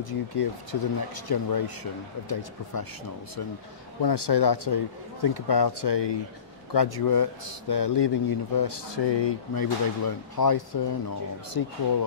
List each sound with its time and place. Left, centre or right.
0.0 s a man's voice: left
4.0 s a man's voice: left